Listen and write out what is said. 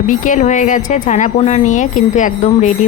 বিকেল হয়ে গেছে, ছানাপোনা নিয়ে কিন্তু একদম রেডি।